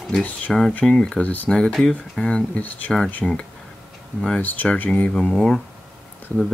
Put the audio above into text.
Discharging because it's negative, and it's charging. Now it's charging even more. So the